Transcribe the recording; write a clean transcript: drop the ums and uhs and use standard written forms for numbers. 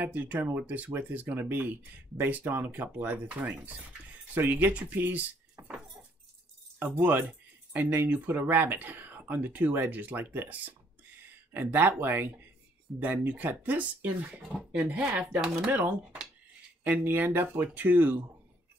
Have to determine what this width is going to be based on a couple other things. So you get your piece of wood and then you put a rabbet on the two edges like this. And that way, then you cut this in half down the middle and you end up with two.